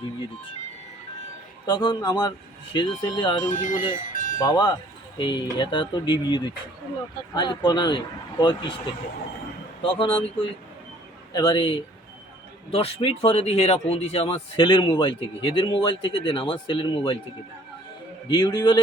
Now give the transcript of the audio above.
ডিবিয়ে দিচ্ছি। তখন আমার সেজো ছেলে আর উনি বলে, বাবা এই এটা তো ডিবিয়ে দিচ্ছি। আমি কনা কয় কিস থেকে? তখন আমি কই, এবারে 10 মিনিট পরে দিয়ে এরা ফোন দিছে আমার ছেলের মোবাইল থেকে, এদের মোবাইল থেকে দেন, আমার ছেলের মোবাইল থেকে দেন। ডিউটি বলে।